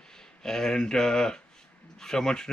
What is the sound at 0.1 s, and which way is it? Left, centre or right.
Speech, centre.